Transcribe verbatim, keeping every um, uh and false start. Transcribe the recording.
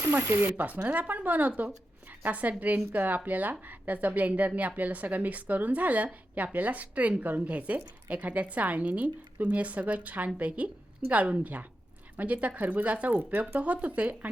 मटेरियलपासूनच आपण बनवतो. असं ड्रेन क आपल्याला त्याचं ब्लेंडरने आपल्याला सगळं मिक्स करून झालं की आपल्याला स्ट्रेन करून घ्यायचे. एखाद्या चाळणीने तुम्ही हे सगळं छानपैकी गाळून घ्या, म्हणजे त्या खरबुजाचा उपयोग तर होतोच आहे. आणि.